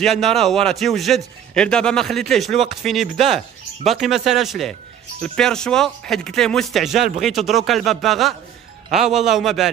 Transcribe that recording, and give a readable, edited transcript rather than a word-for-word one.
ديالنا راه هو راه تيوجد، غير دابا ما خليتليش الوقت فين يبدا، باقي ما سالاش ليه ال perchoir، حيت قلت ليه مستعجل بغيت دروكا الببغاء. ها والله ما بارك.